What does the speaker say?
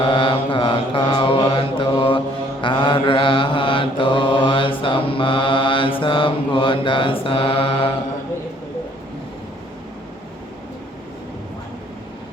Bhagavato arahato sammāsambuddhassa.